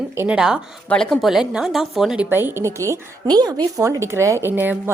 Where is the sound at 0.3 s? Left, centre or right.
Centre.